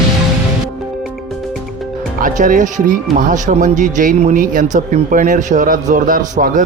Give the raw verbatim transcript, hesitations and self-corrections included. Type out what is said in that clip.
आचार्य श्री महाश्रमणजी जैन मुनी यांचं पिंपळनेर शहरात जोरदार स्वागत.